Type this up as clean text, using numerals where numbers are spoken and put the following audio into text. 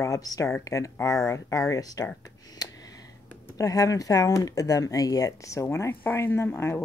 Robb Stark and Arya Stark. But I haven't found them yet, so when I find them, I will.